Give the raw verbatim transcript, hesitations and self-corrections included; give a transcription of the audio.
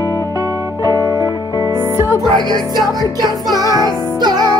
So break yourself against my stone.